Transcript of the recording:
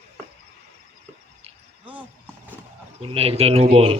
पुन्हा एकदा no ball.